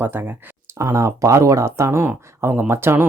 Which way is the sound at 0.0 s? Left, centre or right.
Right.